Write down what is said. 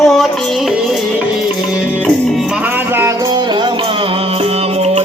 મોતી મહાસાગરમાં.